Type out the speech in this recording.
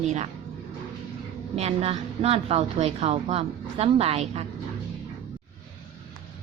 นี่ล่ะ แม่นบ่นอนเฝ้าถ้วยข้าวพร้อมสำบายคัก